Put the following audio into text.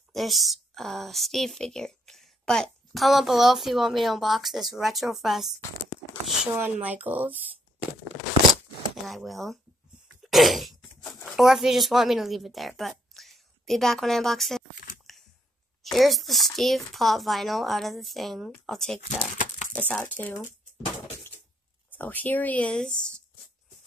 This Steve figure. But comment below if you want me to unbox this Retrofest Shawn Michaels, and I will. Or if you just want me to leave it there. But be back when I unbox it. Here's the Steve pop vinyl out of the thing. I'll take this out too. So here he is.